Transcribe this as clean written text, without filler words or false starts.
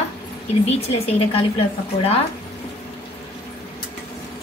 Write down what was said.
இது பீச்சில் செய்கிற காலிஃப்ளவர் பக்கோடா.